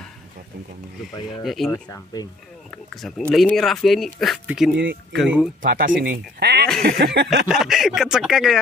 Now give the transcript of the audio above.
Supaya ya, ini ke samping. Ke samping. Lah ini Rafia ini bikin ini ganggu batas ini. Kecekek ya.